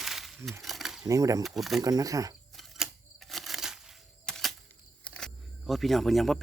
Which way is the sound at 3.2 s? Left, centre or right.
Centre.